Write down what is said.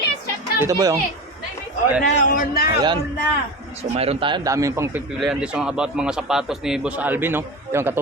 Dito boy, oh. Ona, ona, Ayan. ona. So mayroon tayo, daming pang pagpilian dito about mga sapatos ni Boss Alvin, no. Yung.